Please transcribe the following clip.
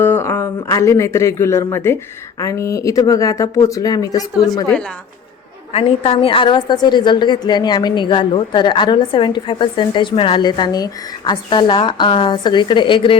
आले नाहीत रेग्युलरमध्ये. आणि इथं बघा, आता पोचलो आहे आम्ही इथं स्कूलमध्ये. आणि इथं आम्ही 8 वाजताचे रिझल्ट घेतले आणि आम्ही निघालो. तर आरवला 75% मिळालेत आणि आस्ताला सगळीकडे ए ग्रेड.